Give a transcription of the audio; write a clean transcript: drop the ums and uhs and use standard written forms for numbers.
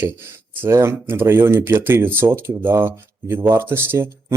Це в районі 5%, да, від вартості. Ну,